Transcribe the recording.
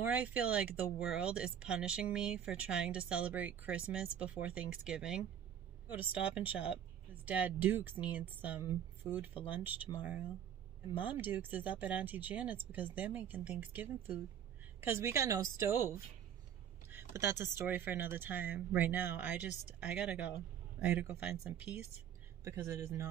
Or I feel like the world is punishing me for trying to celebrate Christmas before Thanksgiving. Go to Stop and Shop because Dad Dukes needs some food for lunch tomorrow. And Mom Dukes is up at Auntie Janet's because they're making Thanksgiving food. Because we got no stove. But that's a story for another time. Right now, I gotta go. I gotta go find some peace because it is not.